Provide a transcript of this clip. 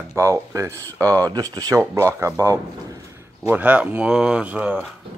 Bought this, just a short block I bought. What happened was,